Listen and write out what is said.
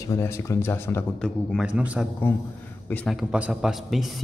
Ativando a sincronização da conta Google, mas não sabe como, vou ensinar aqui um passo a passo bem simples.